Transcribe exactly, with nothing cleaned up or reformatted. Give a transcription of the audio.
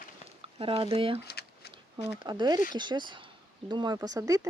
Радує. От, а до Еріки щось думаю посадити.